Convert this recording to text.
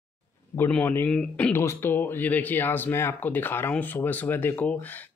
Good morning दोस्तों, ये देखिए आज मैं आपको दिखा रहा हूँ सुबह सुबह देखो।